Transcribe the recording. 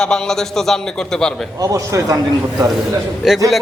বাংলাদেশ তো জার্নি করতে পারবে। অবশ্যই জার্নি করতে পারবে। এগুলো।